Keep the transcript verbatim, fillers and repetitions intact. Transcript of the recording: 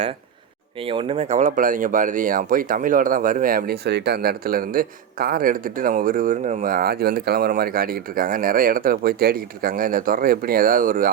நீங்கள் ஒன்றுமே கவலைப்படாதீங்க பாரதி, நான் போய் தமிழோட தான் வருவேன் அப்படின்னு சொல்லிட்டு அந்த இடத்துல இருந்து கார் எடுத்துகிட்டு நம்ம விறுவிறுன்னு நம்ம ஆதி வந்து கிளம்புற மாதிரி காட்டிக்கிட்டு இருக்காங்க. நிறைய இடத்துல போய் தேடிக்கிட்டு இருக்காங்க. இந்த துறை எப்படி ஏதாவது ஒரு.